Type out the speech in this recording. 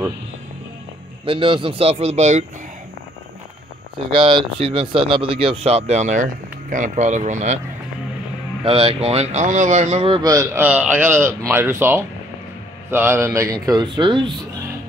Been doing some stuff for the boat. She's been setting up at the gift shop down there. Kind of proud of her on that. Got that going. I don't know if I remember, but I got a miter saw. So I've been making coasters.